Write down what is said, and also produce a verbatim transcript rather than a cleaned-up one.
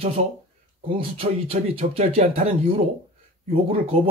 공수처 이첩이 적절치 않다는 이유로 요구를 거부.